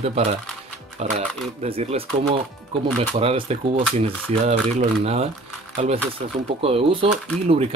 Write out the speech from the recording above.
Para decirles cómo mejorar este cubo sin necesidad de abrirlo ni nada. Tal vez es un poco de uso y lubricar.